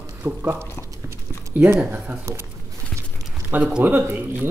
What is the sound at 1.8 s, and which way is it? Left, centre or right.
Speech, right.